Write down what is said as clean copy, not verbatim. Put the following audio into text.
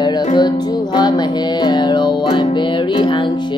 A hood to hide my hair. Oh, I'm very anxious.